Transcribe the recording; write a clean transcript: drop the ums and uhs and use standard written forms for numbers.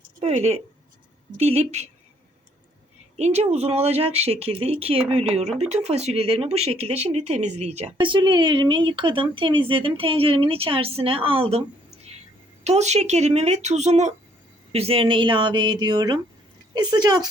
Böyle dilip ince uzun olacak şekilde ikiye bölüyorum. Bütün fasulyelerimi bu şekilde şimdi temizleyeceğim. Fasulyelerimi yıkadım, temizledim. Tenceremin içerisine aldım. Toz şekerimi ve tuzumu üzerine ilave ediyorum. Ve sıcak